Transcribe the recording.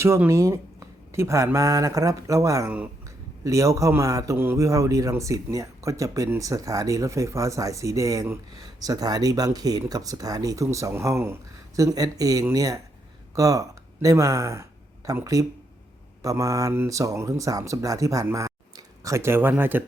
ช่วงนี้ ที่ผ่านมานะครับ ระหว่าง เลี้ยวเข้ามาตรงวิภาวดีรังสิตเนี่ยก็จะเป็นสถานีรถไฟฟ้าสายสีแดง สถานีบางเขนกับสถานีทุ่งสองห้อง ซึ่งแอดเองเนี่ย ก็ได้มาทำคลิป ประมาณ 2-3 สัปดาห์ที่ผ่านมา เข้าใจว่าน่าจะ